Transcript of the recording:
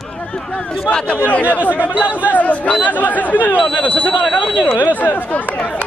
Σκάτα από μένα. Μην ειρωνεύεσαι και μετά μου λες, Βασίλης, μην ειρωνεύεσαι, σε παρακαλώ μην ειρωνεύεσαι.